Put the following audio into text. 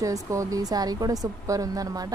చేసుకోవద్దు. ఈ శారీ కూడా సూపర్ ఉందన్నమాట.